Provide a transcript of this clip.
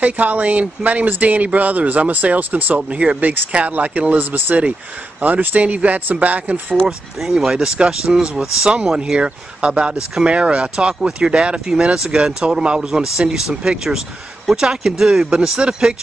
Hey Colleen, my name is Danny Brothers. I'm a sales consultant here at Biggs Cadillac in Elizabeth City. I understand you've had some back and forth, anyway, discussions with someone here about this Camaro. I talked with your dad a few minutes ago and told him I was going to send you some pictures, which I can do, but instead of pictures,